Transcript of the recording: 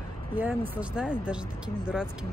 Я наслаждаюсь даже такими дурацкими.